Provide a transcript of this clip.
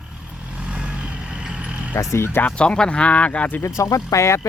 ก็สิจาก 2,500 ก็อาจสิเป็น 2,800